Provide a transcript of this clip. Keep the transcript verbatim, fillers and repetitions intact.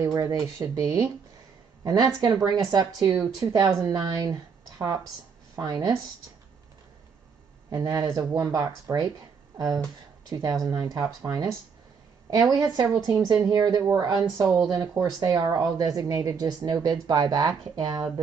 Where they should be. And that's gonna bring us up to two thousand nine Topps Finest. And that is a one box break of two thousand nine Topps Finest. And we had several teams in here that were unsold, and of course they are all designated just no bids buyback. Uh,